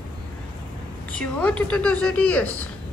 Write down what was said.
Чего ты туда залез?